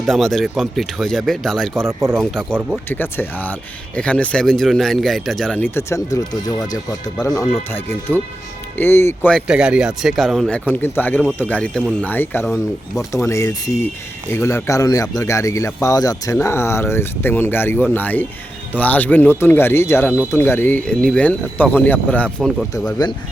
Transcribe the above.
আমাদের কমপ্লিট হয়ে যাবে, ডালাই করার পর রংটা করব, ঠিক আছে। আর এখানে 709 গাড়িটা যারা নিতে চান দ্রুত যোগাযোগ করতে পারেন, অন্যথায় কিন্তু এই কয়েকটা গাড়ি আছে, কারণ এখন কিন্তু আগের মতো গাড়ি তেমন নাই, কারণ বর্তমানে এলসি এগুলোর কারণে আপনার গাড়িগুলা পাওয়া যাচ্ছে না, আর তেমন গাড়িও নাই। তো আসবেন নতুন গাড়ি, যারা নতুন গাড়ি নেবেন তখনই আপনারা ফোন করতে পারবেন।